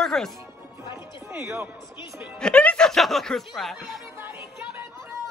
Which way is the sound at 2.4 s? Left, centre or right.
Centre.